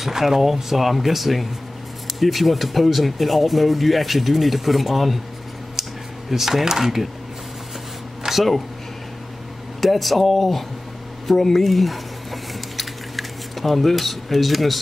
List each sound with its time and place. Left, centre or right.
0.1 s speech: centre
6.3 s speech: centre
8.2 s a sound: right
9.8 s speech: centre
11.2 s speech: centre
11.6 s squish: centre